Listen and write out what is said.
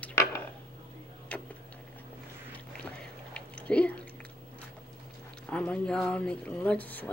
So yeah, I'm a young legislator.